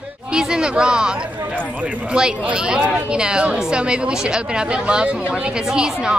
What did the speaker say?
He's in the wrong, blatantly, you know, so maybe we should open up and love more because he's not.